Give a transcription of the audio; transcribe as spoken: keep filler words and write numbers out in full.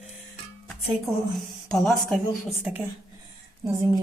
Цей палас, ковер, що це таке на землі.